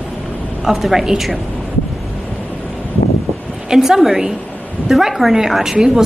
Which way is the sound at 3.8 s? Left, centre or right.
Centre.